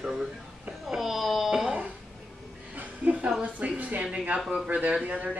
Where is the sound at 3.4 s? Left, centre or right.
Right.